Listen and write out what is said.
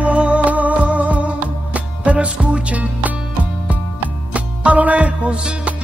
Pero escuchen, a lo lejos.